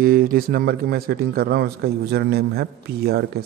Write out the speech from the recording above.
जिस नंबर की मैं सेटिंग कर रहा हूँ उसका यूज़र नेम है PR के।